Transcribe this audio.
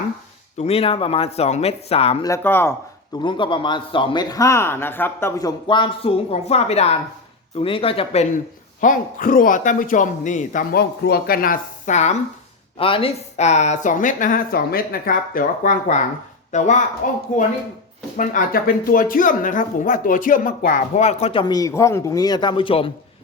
3ตรงนี้นะประมาณ2เมตร3แล้วก็ตรงนู้นก็ประมาณ2เมตร5นะครับท่านผู้ชมความสูงของฝ้าเพดาน ตรงนี้ก็จะเป็นห้องครัวท่านผู้ชมนี่ทำห้องครัวขนาด3อันนี้2เมตรนะฮะ2เมตรนะครับ แต่ว่ากว้างขวาง แต่ว่าห้องครัวนี่มันอาจจะเป็นตัวเชื่อมนะครับ ผมว่าตัวเชื่อมมากกว่า เพราะว่าเขาจะมีห้องตรงนี้นะท่านผู้ชม